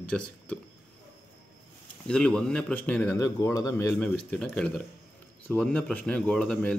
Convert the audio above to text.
ಸಿಕ್ತು. ಇದರಲ್ಲಿ ಒಂದನೇ ಪ್ರಶ್ನೆ ಏನಿದೆ ಅಂದರೆ ಗೋಳದ ಮೇಲ್ಮೈ ವಿಸ್ತೀರ್ಣ ಕೇಳಿದ್ದಾರೆ. ಸೊ ಒಂದನೇ ಪ್ರಶ್ನೆ ಗೋಳದ ಮೇಲ್ಮೈ.